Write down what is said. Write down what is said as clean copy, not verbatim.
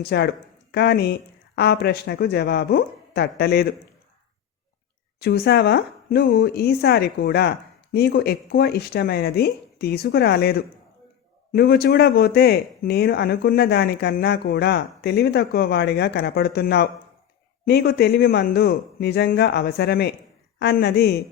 కానీ ఆ ప్రశ్నకు జవాబు తట్టలేదు. చూసావా, నువ్వు ఈసారి కూడా నీకు ఎక్కువ ఇష్టమైనది తీసుకురాలేదు. నువ్వు చూడబోతే నేను అనుకున్న దానికన్నా కూడా తెలివి తక్కువ వాడిగా కనపడుతున్నావు. నీకు తెలివి మందు నిజంగా అవసరమే అన్నది.